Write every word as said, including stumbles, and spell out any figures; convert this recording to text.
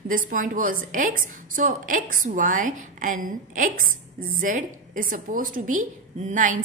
This point was X. So X Y and X Z is supposed to be nine.